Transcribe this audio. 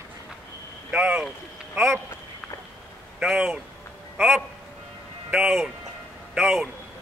Down, up, down, up, down, down.